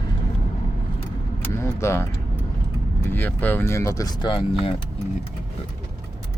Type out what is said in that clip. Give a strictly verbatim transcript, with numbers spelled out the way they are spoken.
Ну да. Є певні натискання і.